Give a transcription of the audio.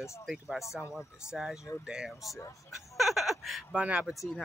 Think about someone besides your damn self. Bon appetit.